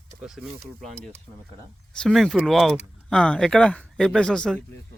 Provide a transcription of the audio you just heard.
ఒక swimming pool plan చేస్తున్నాం ఇక్కడ. Swimming pool, wow. ఎక్కడ, ఏ ప్లేస్ వస్తుంది? ఈ ప్లేస్.